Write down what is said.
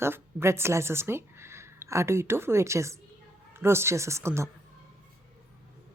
Bread స్లైసెస్ని అటు ఇటు వేడి చేసి రోస్ట్ చేసేసుకుందాం.